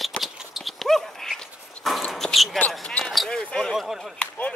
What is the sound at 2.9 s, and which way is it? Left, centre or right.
Basketball bounce, centre.